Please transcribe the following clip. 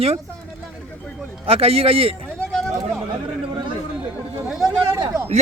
ആ കൈ കൈ.